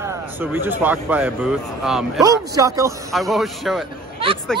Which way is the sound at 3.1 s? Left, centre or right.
Centre.